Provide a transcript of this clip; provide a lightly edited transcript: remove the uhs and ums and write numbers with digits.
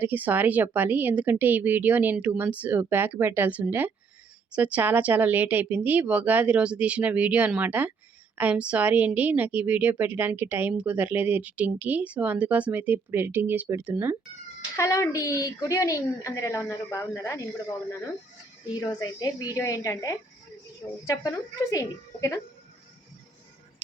Sorry చెప్పాలి, ఎందుకంటే ఈ వీడియో నేను 2 మంత్స్ బ్యాక్ పెట్టాల్సి ఉండే. సో చాలా చాలా లేట్ అయిపోయింది. ఉగాది రోజు తీసిన వీడియో అనమాట. I'm sorry అండి, నాకు ఈ వీడియో పెట్టడానికి టైం కుదరలేదు ఎడిటింగ్కి. సో అందుకోసం అయితే ఇప్పుడు ఎడిటింగ్ చేసి పెడుతున్నా. హలో అండి, గుడ్ ఈవినింగ్. అందరు ఎలా ఉన్నారు? బాగున్నారా? నేను కూడా బాగున్నాను. ఈరోజు అయితే వీడియో ఏంటంటే, సో చెప్పను, చూసేయండి, ఓకేనా?